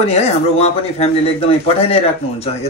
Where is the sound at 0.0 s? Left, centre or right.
Centre.